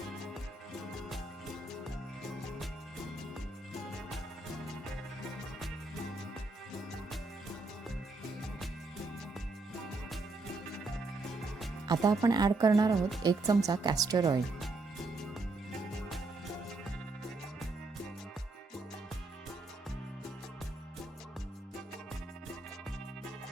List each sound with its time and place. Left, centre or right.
11.9 s speech: centre
16.0 s music: centre